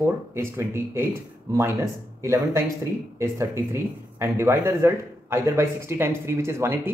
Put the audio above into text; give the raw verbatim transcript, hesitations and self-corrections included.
four is twenty-eight minus eleven times three is thirty-three, and divide the result either by sixty times three, which is one eighty.